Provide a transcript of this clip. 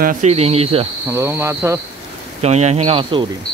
404，罗马车将沿线到树林。